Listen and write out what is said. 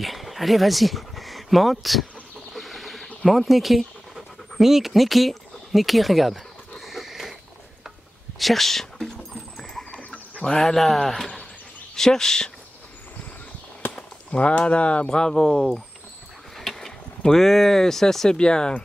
Allez, vas-y. Monte. Monte, Niki. Niki, Niki, regarde. Cherche. Voilà. Cherche. Voilà, bravo. Oui, ça c'est bien.